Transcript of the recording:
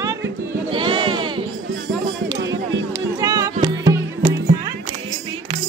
की जय।